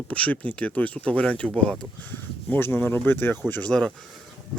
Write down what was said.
Подшипники, тобто тут варіантів багато. Можна наробити як хочеш. Зараз.